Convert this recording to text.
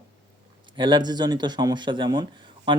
অ্যালার্জিজনিত সমস্যা যেমন।